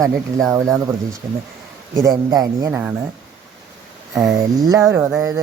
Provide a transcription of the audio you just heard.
കണ്ടിട്ടില്ലാവില്ല എന്ന് പ്രതീക്ഷിക്കുന്നു. ഇതെന്റെ അനിയനാണ്. എല്ലാവരും, അതായത്.